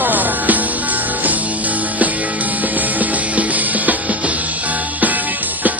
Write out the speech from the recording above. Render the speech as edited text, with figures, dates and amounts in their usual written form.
(no speech)